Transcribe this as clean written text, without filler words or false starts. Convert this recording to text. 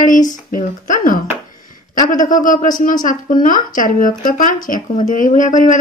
40 ବିଭକ୍ତ 9। ତାପରେ ଦେଖ ଗ ପ୍ରଶ୍ନ, 7 ପୂର୍ଣ୍ଣ 4 ବିଭକ୍ତ 5, ୟାକୁ ମଧ୍ୟ ଏଇଭଳିଆ କରିବା।